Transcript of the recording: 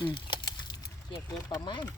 เกี่ยเกินประมาณ